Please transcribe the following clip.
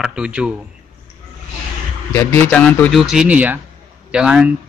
7. Jadi jangan tuju ke sini ya. Jangan.